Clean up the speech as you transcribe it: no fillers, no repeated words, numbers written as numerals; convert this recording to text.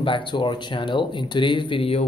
Back to our channel. In today's video,